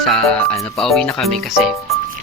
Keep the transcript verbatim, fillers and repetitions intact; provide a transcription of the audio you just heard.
Sa ano, pauwi na kami kasi.